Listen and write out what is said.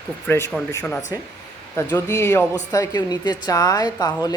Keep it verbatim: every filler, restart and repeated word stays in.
খুব fresh condition আছে। তা যদি এই অবস্থায় কেউ নিতে চায় তাহলে।